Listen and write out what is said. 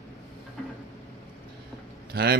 Time